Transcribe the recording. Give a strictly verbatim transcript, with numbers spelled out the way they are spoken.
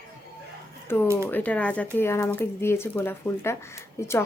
তো এটা রাজাকে আর আমাকে দিয়েছে গোলাপ ফুলটা। এই।